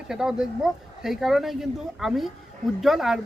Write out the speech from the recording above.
সেটাও দেখবো। সেই কারণেই কিন্তু আমি উজ্জ্বল আর।